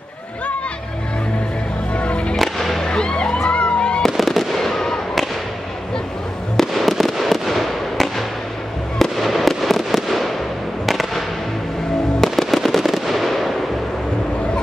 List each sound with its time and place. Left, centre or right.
2.0 s music: left
2.3 s music: centre
2.8 s music: left
4.0 s fireworks: centre
6.5 s fireworks: centre